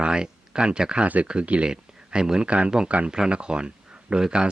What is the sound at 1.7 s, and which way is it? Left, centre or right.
Speech, centre.